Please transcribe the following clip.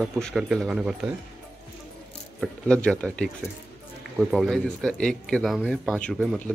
Push करके लगाना पड़ता है, बट लग जाता है ठीक से, कोई प्रॉब्लम नहीं। इसका एक के दाम है 5 रुपये, मतलब।